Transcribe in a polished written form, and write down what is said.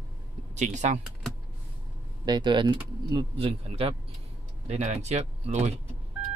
Chỉnh xong. Đây tôi ấn nút dừng khẩn cấp. Đây là đằng trước, lùi.